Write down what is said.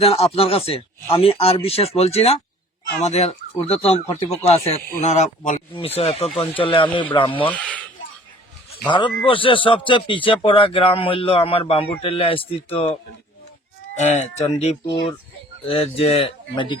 আপনার কাছে আমি আর বিশেষ বলছি না, আমাদের ঊর্ধ্বতন কর্তৃপক্ষ আছে, ওনারা বল। মিশর এত অঞ্চলে আমি ব্রাহ্মণ। ভারতবর্ষের সবচেয়ে পিছিয়ে পড়া গ্রাম হইল আমার বাম্বুটেলা স্থিত চণ্ডীপুর এর যে মেডিকেল।